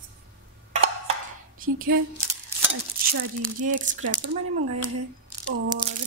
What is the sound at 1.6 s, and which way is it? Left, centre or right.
Speech, right.